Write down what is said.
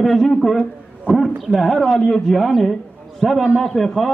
Dibêjin ku Kurd li her aliyê cîhanê seba mafê xwe.